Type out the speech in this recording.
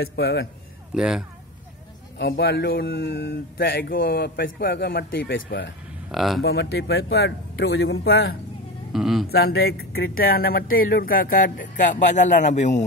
Vespa kan. Ya. Ban lôn tek igoe Vespa kan mati Vespa. Ban mati Vespa, trok ju gempa. Sandai kereta hana mati, lôn ka bak jalan habéh umu.